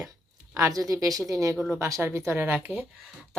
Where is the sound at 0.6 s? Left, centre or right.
Right.